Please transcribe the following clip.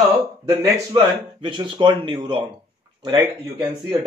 Now, the next one, which is called neuron, right? You can see a